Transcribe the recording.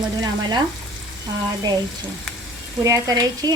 मधून आम्हाला द्यायची, पुऱ्या करायची.